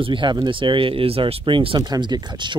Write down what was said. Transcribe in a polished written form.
We have in this area is our springs sometimes get cut short.